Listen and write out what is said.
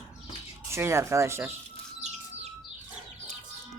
Şöyle arkadaşlar.